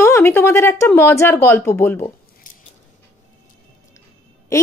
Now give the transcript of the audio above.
আমি তোমাদের একটা মজার গল্প বলবো।